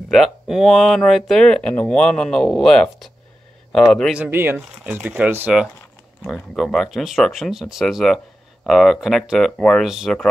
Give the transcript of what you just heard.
That one right there and the one on the left. The reason being is because, we go back to instructions. It says connect the wires across.